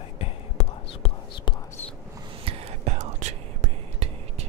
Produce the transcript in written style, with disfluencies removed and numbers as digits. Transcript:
A plus plus plus LGBTQ.